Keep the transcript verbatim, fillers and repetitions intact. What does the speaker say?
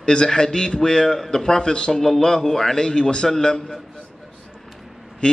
Is a hadith where the Prophet sallallahu alaihi wasallam.